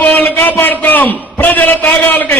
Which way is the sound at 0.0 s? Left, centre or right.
Left.